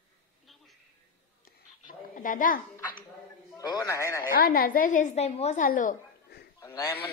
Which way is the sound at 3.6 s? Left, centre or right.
Centre.